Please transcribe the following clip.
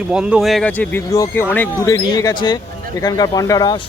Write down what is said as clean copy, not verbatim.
বন্ধ হয়ে গেছে, বিগ্রহকে অনেক দূরে নিয়ে গেছে এখানকার পান্ডারা।